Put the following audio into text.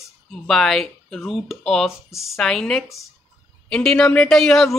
by root of sin x. In denominator you have